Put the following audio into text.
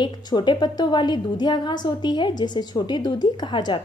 एक छोटे पत्तों वाली दूधिया घास होती है जिसे छोटी दूधी कहा जाता है।